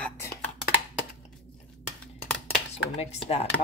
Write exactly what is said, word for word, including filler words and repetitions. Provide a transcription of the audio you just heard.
So mix that.